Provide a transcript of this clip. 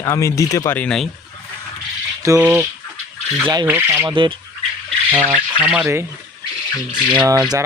আমি দিতে পারি নাই। তো যাই হোক, আমাদের খামারে যারা।